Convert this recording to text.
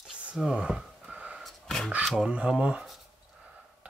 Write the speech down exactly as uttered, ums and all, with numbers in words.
So, und schon haben wir